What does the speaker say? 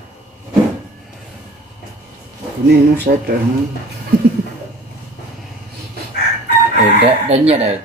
Kuv niaj hnub saib rawv. Dab nyiaj daim.